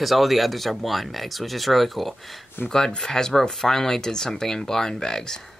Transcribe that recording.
Because all the others are blind bags, which is really cool. I'm glad Hasbro finally did something in blind bags.